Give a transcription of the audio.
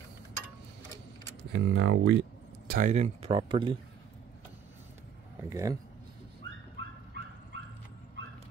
And now we tighten properly again.